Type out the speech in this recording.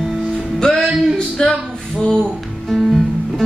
Burdens double fold.